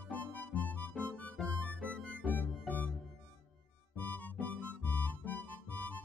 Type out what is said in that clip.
(no speech)